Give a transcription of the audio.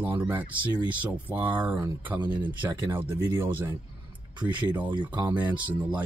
Laundromat series so far and coming in and checking out the videos, and appreciate all your comments and the likes.